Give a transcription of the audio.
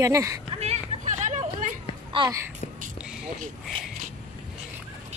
Nè. À.